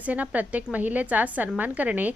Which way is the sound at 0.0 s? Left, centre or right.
Right.